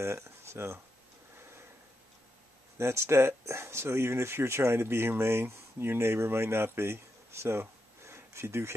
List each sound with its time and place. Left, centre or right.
0.0 s speech: right
2.8 s speech: right
8.1 s a sound: right